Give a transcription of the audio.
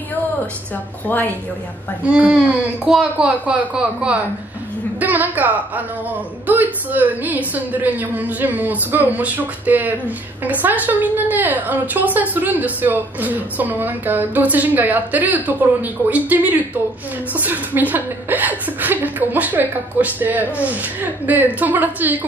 容室は怖いよ、やっぱり。うん、怖い怖い怖い怖い怖い。でもなんかドイツに住んでる日本人もすごい面白くて、なんか最初みんなね、挑戦するんですよ。そのなんかドイツ人がやってるところにこう行ってみると、そうするとみんなね、すごいなんか面白い格好して、で友達こ